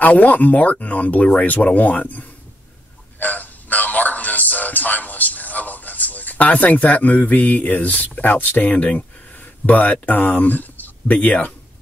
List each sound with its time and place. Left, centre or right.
0.0 s speech: left
3.2 s music: left
8.2 s speech: left